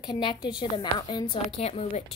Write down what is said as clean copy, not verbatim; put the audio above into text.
Connected to the mountain, so I can't move it.